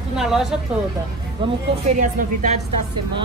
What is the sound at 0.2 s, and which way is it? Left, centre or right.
Speech, centre.